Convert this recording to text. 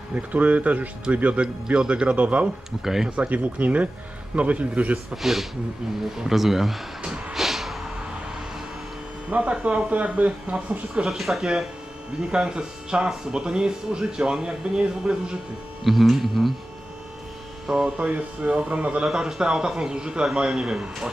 Który też już tutaj biodegradował. Okej. Z takiej włókniny. Nowy filtr już jest z papieru inny. Rozumiem. No a tak to auto jakby, no to są wszystko rzeczy takie wynikające z czasu, bo to nie jest zużycie, on jakby nie jest w ogóle zużyty. To jest ogromna zaleta, chociaż te auta są zużyte, jak mają, nie wiem,